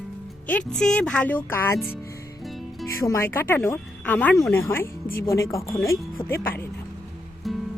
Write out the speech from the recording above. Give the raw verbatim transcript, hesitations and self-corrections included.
এর চেয়ে ভালো কাজ সময় কাটানোর আমার মনে হয় জীবনে কখনোই হতে পারে না।